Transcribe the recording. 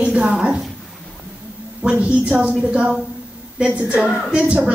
God when he tells me to go than to.